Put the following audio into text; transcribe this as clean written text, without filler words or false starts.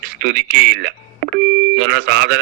സ്തുതിക്കുകയില്ല. എന്ന് പറഞ്ഞാൽ സാധന.